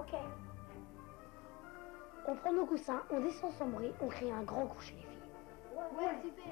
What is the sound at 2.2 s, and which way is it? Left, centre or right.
A woman's voice, centre.